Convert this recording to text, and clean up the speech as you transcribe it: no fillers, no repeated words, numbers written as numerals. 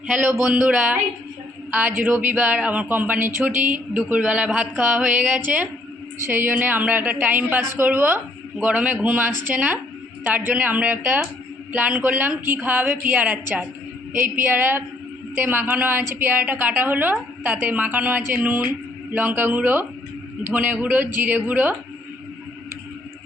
Hello বন্ধুরা, আজ রবিবার, আমার কোম্পানি ছুটি, দুপুরবেলা ভাত খাওয়া হয়ে গেছে, সেই জন্যে আমরা একটা টাইম পাস করব। গরমে ঘুম আসছে না, তার জন্যে আমরা একটা প্ল্যান করলাম কি খাওয়াবে, পেয়ারার চাট। এই পেয়ারাতে মাখানো আছে, পেয়ারাটা কাটা হলো, তাতে মাখানো আছে নুন, লঙ্কা গুঁড়ো, ধনে গুঁড়ো, জিরে গুঁড়ো।